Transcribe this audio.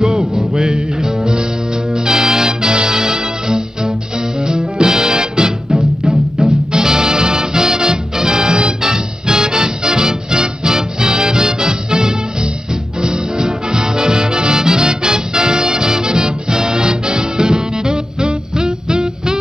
Go away.